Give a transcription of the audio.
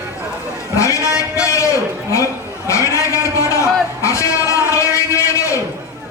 రవినాయక్ పేరు, రవినాయక్ గారి పాట అక్షరాల 65,000.